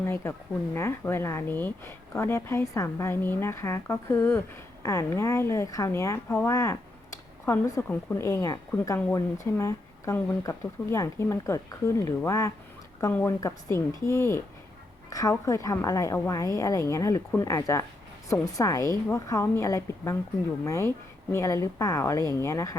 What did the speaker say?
ไงกับคุณนะ เวลานี้ก็ได้ไพ่สามใบนี้นะคะ ก็คืออ่านง่ายเลยคราวนี้เพราะว่า ความรู้สึกของคุณเองอะ่ะคุณกังวลใช่ไหมกังวลกับทุกๆอย่างที่มันเกิดขึ้นหรือว่ากังวลกับสิ่งที่ เขาเคยทำอะไรเอาไว้อะไรอย่างเงี้ยนะหรือคุณอาจจะสงสัยว่าเขามีอะไรปิดบังคุณอยู่ไหมมีอะไรหรือเปล่าอะไรอย่างเงี้ยนะคะ